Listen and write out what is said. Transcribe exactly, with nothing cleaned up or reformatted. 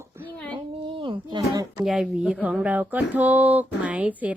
นี่ไง ไม่มี ยายหวีของเราก็โทกไหมเสร็จ